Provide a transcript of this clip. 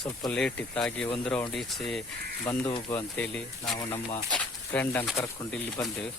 ಸ್ವಲ್ಪ ಲೇಟ್ ಇತ್ತು, ಹಾಗೆ ಒಂದು ರೌಂಡ್ ಈಚೆ ಬಂದು ಹೋಗುವ ಅಂತೇಳಿ ನಾವು ನಮ್ಮ ಫ್ರೆಂಡನ್ನು ಕರ್ಕೊಂಡು ಇಲ್ಲಿ ಬಂದೆವು.